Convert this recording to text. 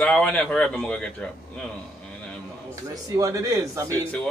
I want to rob him, I'm gonna get robbed. No. Let's see what it is. I mean,